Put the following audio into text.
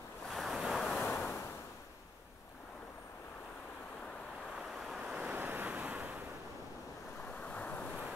(no speech)